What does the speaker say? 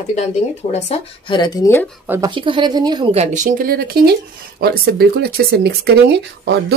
ही डाल देंगे थोड़ा सा हरा धनिया, और बाकी का हरा धनिया हम गार्निशिंग के लिए रखेंगे और इसे बिल्कुल अच्छे से मिक्स करेंगे और 2